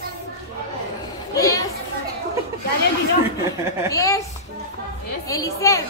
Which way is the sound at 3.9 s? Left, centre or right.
Centre.